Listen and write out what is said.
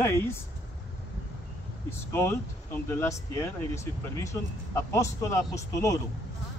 Place is called, from the last year I received permission, Apostola Apostolorum.